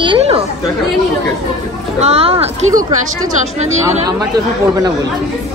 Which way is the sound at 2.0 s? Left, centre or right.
Centre.